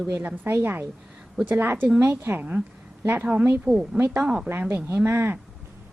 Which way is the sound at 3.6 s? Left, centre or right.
Centre.